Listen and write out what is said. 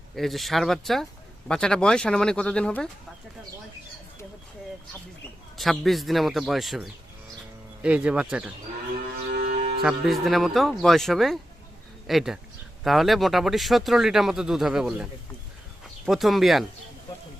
এই যে ষাঁড় বাচ্চা, বাচ্চাটা বয়স আনুমানিক কতদিন হবে? বাচ্চাটার বয়স আজকে হচ্ছে 26 দিন। 26 দিনের মতো বয়স হবে। এই যে বাচ্চাটা 26 দিনের মতো বয়স হবে এইটা। তাহলে মোটামুটি 17 লিটার মতো দুধ হবে বললেন। প্রথম বিয়ান।